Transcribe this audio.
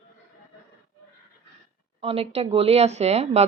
অনেকটা গলি আছে।